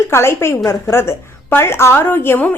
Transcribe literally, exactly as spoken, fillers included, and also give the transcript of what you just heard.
களைப்பை உணர்கிறது. பல் ஆரோக்கியமும்.